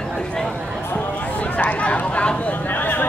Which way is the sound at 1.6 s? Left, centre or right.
Left.